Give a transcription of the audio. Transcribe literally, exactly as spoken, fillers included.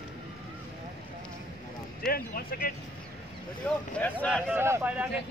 Change one second. Yes sir.